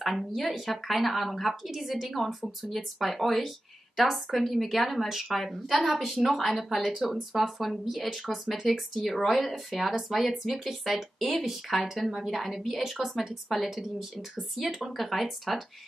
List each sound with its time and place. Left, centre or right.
0.0 s speech: centre